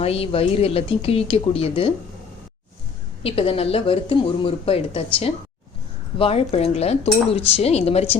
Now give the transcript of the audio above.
வாய் வயிறு எல்லாத்தையும் கிழிக்கக்கூடியது. இப்போ இதை நல்லா வறுத்து மொறுமொறுப்பாக எடுத்தாச்சு. வாழைப்பழங்களை தோல் உரித்து இந்த மாதிரி சின்ன